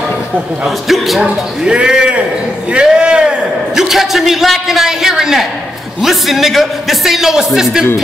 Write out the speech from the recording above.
Yeah. You catching me lacking, I ain't hearing that. Listen, nigga, this ain't no assistant.